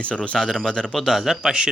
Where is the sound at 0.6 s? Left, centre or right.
Centre.